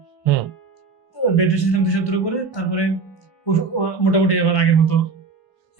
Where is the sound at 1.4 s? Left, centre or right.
Left.